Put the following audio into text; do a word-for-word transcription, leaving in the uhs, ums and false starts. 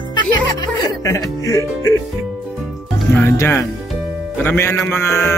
Ah, dyan. Karamihan ng mga